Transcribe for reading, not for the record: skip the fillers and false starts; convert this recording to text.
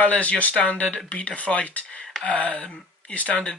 Well as your standard Betaflight,